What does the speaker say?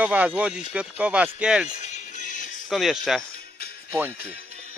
Z Łodzi, z Piotrkowa, z Kielc. Skąd jeszcze? Z Pończy.